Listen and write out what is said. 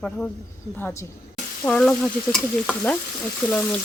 পাঠাবো ভাজি। করলা ভাজি করছি যে চুলায়, ওই চুলার মধ্যে।